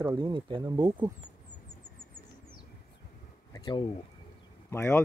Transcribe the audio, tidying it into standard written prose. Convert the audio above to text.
Petrolina, em Pernambuco. Aqui é o maior